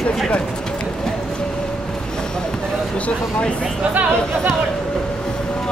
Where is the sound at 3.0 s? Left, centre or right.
Left.